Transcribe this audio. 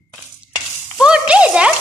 போட்டு இதை